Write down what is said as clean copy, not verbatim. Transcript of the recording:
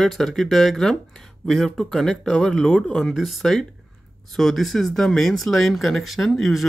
Circuit diagram, we have to connect our load on this side. So this is the mains line connection. Usually.